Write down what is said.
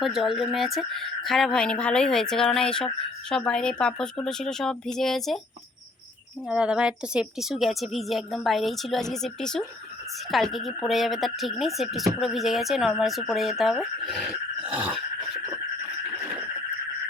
জল জমে আছে, খারাপ হয়নি, ভালোই হয়েছে। কারণ এসব সব বাইরে পাপোশগুলো ছিল সব ভিজে গেছে। আর দাদা ভাইয়ের তো সেফটি শু গেছে ভিজে, একদম বাইরেই ছিল আজকে সেফটি শু। কালকে কি পরে যাবে তার ঠিক নেই। সেফটি শু পুরো ভিজে গেছে, নর্মাল শু পরে যেতে হবে।